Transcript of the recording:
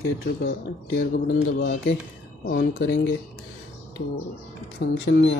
Indicator का tier का button दबा के ऑन करेंगे तो फंक्शन में।